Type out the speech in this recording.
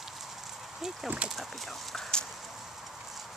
It's okay, puppy dog.